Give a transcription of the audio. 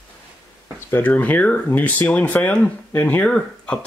This bedroom here, new ceiling fan in here, up